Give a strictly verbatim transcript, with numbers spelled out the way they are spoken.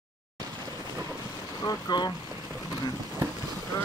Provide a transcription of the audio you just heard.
Coco.